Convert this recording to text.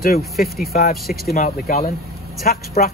Do 55, 60 mile per gallon. Tax bracket.